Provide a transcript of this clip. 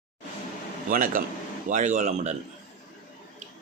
வணக்கம், வாழ்க வளமுடன்.